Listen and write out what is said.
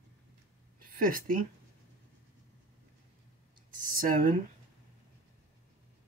50, 7.